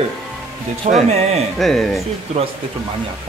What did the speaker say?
이제 처음에 수입 들어왔을 때 좀 많이 약한.